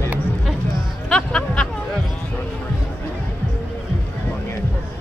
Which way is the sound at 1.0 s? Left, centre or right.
Centre.